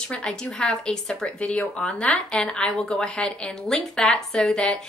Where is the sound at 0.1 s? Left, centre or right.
Centre.